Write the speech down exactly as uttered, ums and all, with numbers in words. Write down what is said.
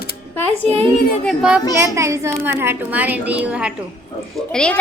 પાછી આવીને તે પફ લેતા આવી સોમાન હાટું, મારે ને રીયુ હાટું. રીવ.